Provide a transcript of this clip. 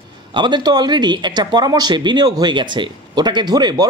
আমাদের তো অলরেডি একটা পরামর্শে বিনিয়োগ হয়ে গেছে, ওটাকে ধরে বড়।